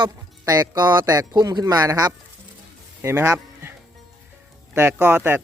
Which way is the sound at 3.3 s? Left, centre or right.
Right.